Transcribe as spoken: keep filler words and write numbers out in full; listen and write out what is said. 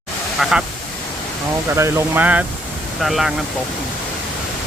นะครับ เราก็ได้ลงมา ด้านล่างน้ำตก